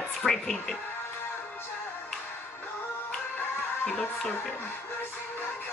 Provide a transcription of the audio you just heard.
Spray painted. He looks so good.